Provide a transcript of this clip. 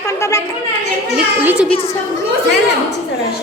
এখন তোমরা লিচু বিচি। হ্যাঁ, বিচি ছাড়া।